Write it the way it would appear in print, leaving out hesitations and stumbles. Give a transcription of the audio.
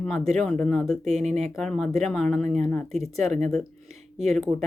മധുരമുണ്ടെന്ന്, അത് തേനിനേക്കാൾ മധുരമാണെന്ന് ഞാൻ തിരിച്ചറിഞ്ഞത് ഈ ഒരു കൂട്ടാൻ.